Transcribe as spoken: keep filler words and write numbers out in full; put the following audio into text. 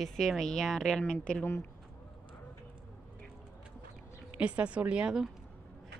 Se veía realmente el humo. Está soleado.